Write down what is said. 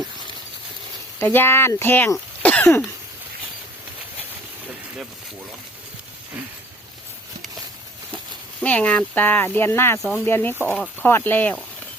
กระย่านแท่ง เรียบผูแล้ว แม่งามตาเดือนหน้า2 เดือนนี้ก็ออกคลอดแล้ว